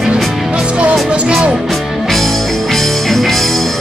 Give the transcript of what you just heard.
Let's go, let's go.